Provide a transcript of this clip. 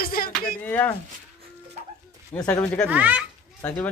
ᱪᱤᱠᱟᱹ ᱛᱤᱧᱟᱹ ᱭᱟ? ᱤᱧᱟᱹᱜ ᱥᱟᱭᱠᱮᱞ ᱵᱮᱱ ᱪᱤᱠᱟᱹ ᱛᱤᱧᱟᱹ? ᱥᱟᱭᱠᱮᱞ ᱵᱮᱱ᱾